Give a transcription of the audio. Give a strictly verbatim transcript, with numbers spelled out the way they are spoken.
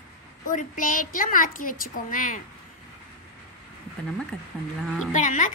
ஒரு பிளேட்ல மாற்றி வச்சுக்கோங்க. இப்போ நம்ம கட் பண்ணலாம். இப்போ நம்ம.